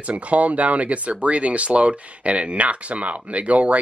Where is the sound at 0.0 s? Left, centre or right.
Right.